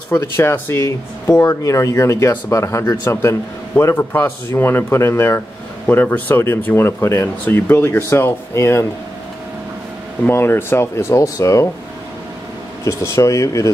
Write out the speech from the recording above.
For the chassis board, you know, you're going to guess about 100 something, whatever process you want to put in there, whatever SODIMMs you want to put in. So you build it yourself, and the monitor itself is also, just to show you, it